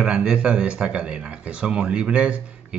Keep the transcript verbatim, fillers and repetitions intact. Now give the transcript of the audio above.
Grandeza de esta cadena, que somos libres y.